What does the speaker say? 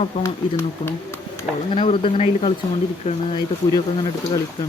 ഒപ്പം ഇരുന്ന് നിൽക്കണു. ഓളിങ്ങനെ വെറുതെ ഇങ്ങനെ അതിൽ കളിച്ചുകൊണ്ടിരിക്കുകയാണ്. അതിലത്തെ കുരുവൊക്കെ ഇങ്ങനെ എടുത്ത് കളിക്കുകയാണ്.